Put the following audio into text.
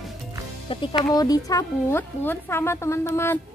Ketika mau dicabut pun sama teman-teman.